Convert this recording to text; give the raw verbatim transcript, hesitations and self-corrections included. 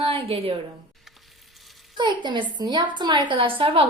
Geliyorum. Su eklemesini yaptım arkadaşlar. Vallahi.